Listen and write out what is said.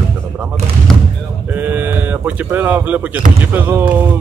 Τα πράγματα. Από εκεί πέρα βλέπω και το γήπεδο.